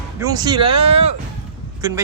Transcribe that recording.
อยู่จั่งซี้แล้ว ขึ้นไป